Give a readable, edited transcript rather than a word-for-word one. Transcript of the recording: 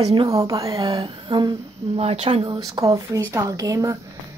Know, but my channel is called Freestyle Gamer.